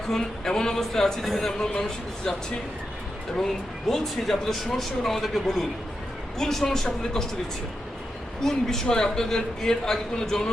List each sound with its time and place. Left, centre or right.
0.1 s a man's voice: centre
3.3 s a man's voice: centre
8.4 s a man's voice: centre